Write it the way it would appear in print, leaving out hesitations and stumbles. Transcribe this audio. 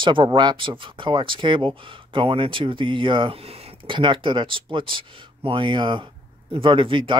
Several wraps of coax cable going into the connector that splits my inverted V.